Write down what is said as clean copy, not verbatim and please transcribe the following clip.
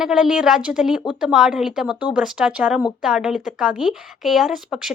ದಿನಗಳಲ್ಲಿ ರಾಜ್ಯದಲ್ಲಿ ಉತ್ತಮ ಆಡಳಿತ ಮತ್ತು ಭ್ರಷ್ಟಾಚಾರ ಮುಕ್ತ ಆಡಳಿತಕ್ಕಾಗಿ ಕೆಆರ್ಎಸ್ ಪಕ್ಷ.